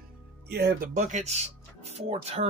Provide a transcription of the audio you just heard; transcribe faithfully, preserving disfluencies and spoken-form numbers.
You have the buckets, four turn.